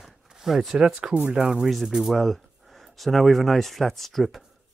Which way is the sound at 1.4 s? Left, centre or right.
Centre.